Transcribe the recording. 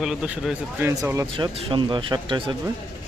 উদ্দেশ্যে রয়েছে প্রিন্স আওলাদ 7, সন্ধ্যা 7টায় ছাড়বে।